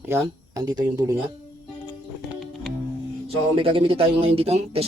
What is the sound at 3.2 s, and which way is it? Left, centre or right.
Speech, right.